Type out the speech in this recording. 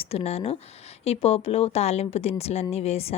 ఈ పోపులో తాలింపు దినుసులన్నీ వేసాను.